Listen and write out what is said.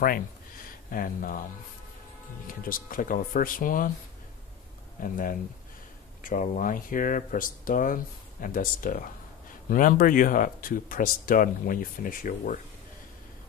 Frame. And you can just click on the first one and then draw a line here, press done, and that's the. Remember, you have to press done when you finish your work.